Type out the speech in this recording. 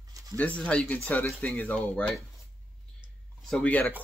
This is how you can tell this thing is old, right? So we got a